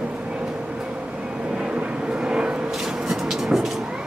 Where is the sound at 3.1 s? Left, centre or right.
Centre.